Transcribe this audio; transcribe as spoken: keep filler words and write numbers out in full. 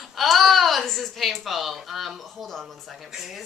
Oh, this is painful. Um, hold on one second, please.